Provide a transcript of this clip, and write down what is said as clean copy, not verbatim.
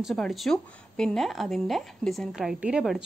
പഠിച്ചു, പിന്നെ അതിന്റെ ഡിസൈൻ ക്രൈറ്റീരിയ പഠിച്ചു.